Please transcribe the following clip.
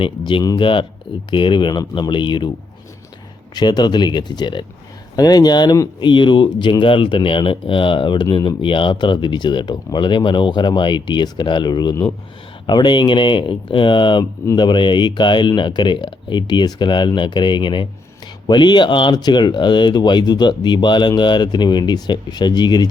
ജങ്കാർ കയറി വേണം നമ്മൾ ഈ ഒരു ക്ഷേത്രത്തിലേക്ക് എത്തിച്ചേരാൻ. അങ്ങനെ ഞാനും ഈ ഒരു ജങ്കാറിൽ തന്നെയാണ് അവിടെ നിന്നും യാത്ര തിരിച്ചത് കേട്ടോ. വളരെ മനോഹരമായി TS canal ഒഴുകുന്നു. അവിടെ ഇങ്ങനെ എന്താ പറയുക, ഈ കായലിന് അക്കരെ, ഈ TS കനാലിന് അക്കരെ ഇങ്ങനെ വലിയ ആർച്ചുകൾ, അതായത് വൈദ്യുത ദീപാലങ്കാരത്തിന് വേണ്ടി സജ്ജീകരിച്ച്.